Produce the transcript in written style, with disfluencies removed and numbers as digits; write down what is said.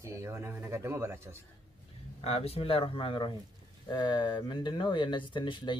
የሆነ ነገር ደግሞ በላቸው እስኪ። ቢስሚላህ ራህማን ራሂም። ምንድነው የእነዚህ ትንሽ?